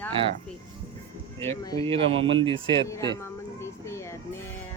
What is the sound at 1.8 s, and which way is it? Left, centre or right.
Speech, centre.